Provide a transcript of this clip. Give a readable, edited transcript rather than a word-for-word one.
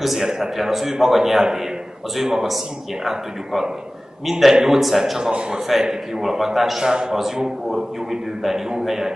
Közérthetően az ő maga nyelvén, az ő maga szintjén át tudjuk adni. Minden gyógyszer csak akkor fejti ki jól a hatását, ha az jókor, jó időben, jó helyen,